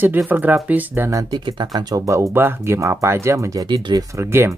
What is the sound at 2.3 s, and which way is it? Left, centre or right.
Speech, right.